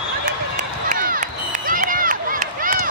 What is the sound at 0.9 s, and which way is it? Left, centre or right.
Crowd, right.